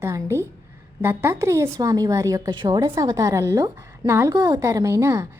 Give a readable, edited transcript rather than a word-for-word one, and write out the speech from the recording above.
అండి. దత్తాత్రేయ స్వామి వారి యొక్క షోడశ అవతారాల్లో నాలుగో అవతారమైన